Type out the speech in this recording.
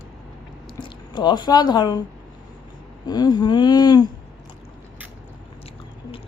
অসাধারণ। হুম।